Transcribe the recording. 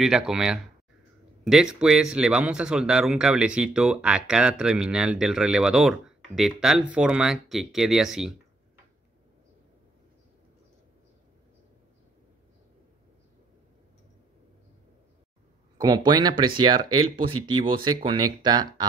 Ir a comer. Después le vamos a soldar un cablecito a cada terminal del relevador, de tal forma que quede así. Como pueden apreciar, el positivo se conecta a